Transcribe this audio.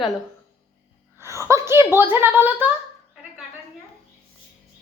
গেল। ও কি বোঝে না বলো তো? একটা কাটা নিয়ে।